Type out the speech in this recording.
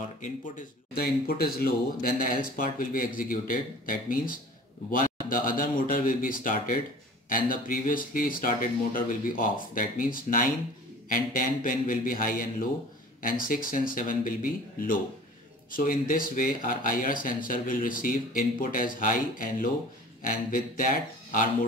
Or input is, if the input is low, then the else part will be executed. That means the other motor will be started and the previously started motor will be off. That means 9 and 10 pin will be high and low, and 6 and 7 will be low. So in this way our IR sensor will receive input as high and low, and with that our motor